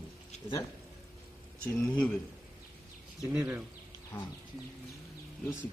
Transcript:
ଏଟା ଚିହ୍ନିବେ। ଚିହ୍ନିବେ। ହଁ।